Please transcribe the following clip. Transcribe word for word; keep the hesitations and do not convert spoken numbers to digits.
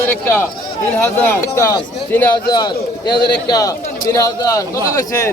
একা তিন হাজার একা তিন হাজার তিন হাজার একা তিন হাজার কত কইছেন?